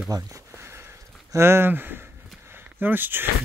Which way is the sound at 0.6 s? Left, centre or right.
Right.